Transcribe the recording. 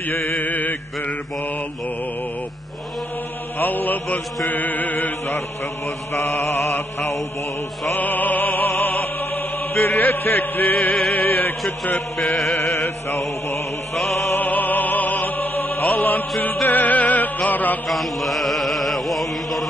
Бир болуп, аллыбыз тюз, артыбызда тау болса, бир этекли, эки тёппе сау болса, алан тюзде къара къанлы онгдурса.